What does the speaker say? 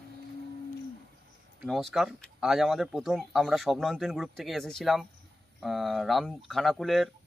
নমস্কার, আজ আমাদের প্রথম আমরা স্বপ্নায়তন গ্রুপ থেকে এসেছিলাম রাম খানাকুলের।